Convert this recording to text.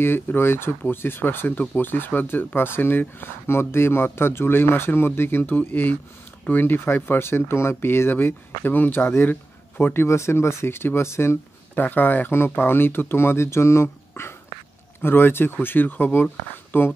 রয়েছে 25%, তো 25%-এর মধ্যে অর্থাৎ জুলাই মাসের মধ্যে কিন্তু এই 25% তোমরা পেয়ে যাবে। এবং যাদের 40% বা 60% টাকা এখনও পাওনি, তো তোমাদের জন্য রয়েছে খুশির খবর। তো।